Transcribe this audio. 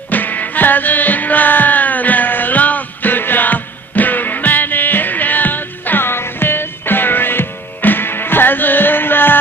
Hasn't had a love to too many years of history. Hasn't.